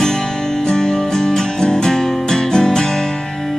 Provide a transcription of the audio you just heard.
(no speech)